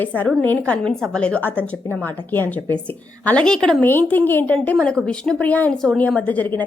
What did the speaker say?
వేశారు, నేను కన్విన్స్ అవ్వలేదు అతను చెప్పిన మాటకి అని చెప్పేసి. అలాగే ఇక్కడ మెయిన్ థింగ్ ఏంటంటే మనకు విష్ణుప్రియ అండ్ సోనియా మధ్య జరిగిన